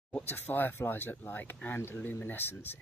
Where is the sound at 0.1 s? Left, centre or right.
Left.